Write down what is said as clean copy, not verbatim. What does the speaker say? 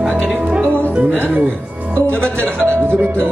ሓቂ ድዩ? እወ። እውነት ነው ወይ? እወ። ተበተነ ሓዳር። የተበተነ።